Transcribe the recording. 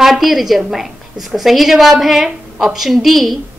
भारतीय reserve bank. इसका सही जवाब है ऑप्शन डी।